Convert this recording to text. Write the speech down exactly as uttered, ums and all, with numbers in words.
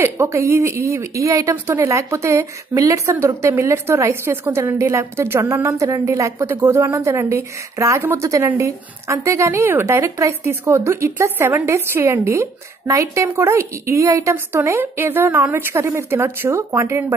ఒక ఈ ఈ ఈ ఐటమ్స్తోనే, లేకపోతే మిల్లెట్స్ అని దొరికితే మిల్లెట్స్తో రైస్ చేసుకుని తినండి, లేకపోతే జొన్న అన్నం తినండి, లేకపోతే గోధుమ అన్నం తినండి, రాగి ముద్ద తినండి. అంతేగాని డైరెక్ట్ రైస్ తీసుకోవద్దు. ఇట్లా సెవెన్ డేస్ చేయండి. నైట్ టైం కూడా ఈ ఐటమ్స్తోనే ఏదో non veg curry మీరు తినొచ్చు క్వాంటిటీని బట్టి.